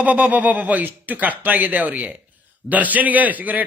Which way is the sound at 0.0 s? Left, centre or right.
Right.